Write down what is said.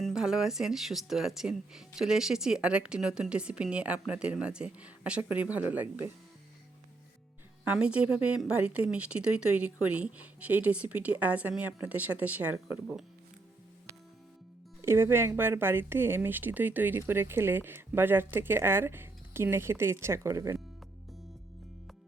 ভালো আছেন, সুস্থ আছেন। চলে এসেছি আর একটি নতুন রেসিপি নিয়ে আপনাদের মাঝে। আশা করি ভালো লাগবে। আমি যেভাবে বাড়িতে মিষ্টি দই তৈরি করি সেই রেসিপিটি আজ আমি আপনাদের সাথে শেয়ার করব। এভাবে একবার বাড়িতে মিষ্টি দই তৈরি করে খেলে বাজার থেকে আর কিনে খেতে ইচ্ছা করবে না।